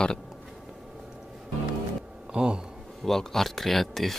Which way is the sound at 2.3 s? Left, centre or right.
Right.